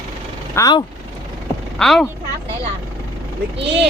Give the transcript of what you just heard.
เอา เอา ครับไหนล่ะ ลิกกี้